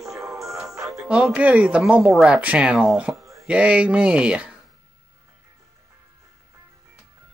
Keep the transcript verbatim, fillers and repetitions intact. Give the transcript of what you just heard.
Oh goody, the Mumble Rap channel. Yay me.